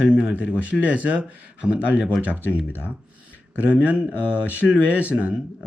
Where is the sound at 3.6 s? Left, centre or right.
Right.